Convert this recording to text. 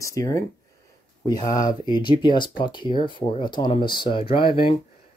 Steering. We have a GPS puck here for autonomous driving.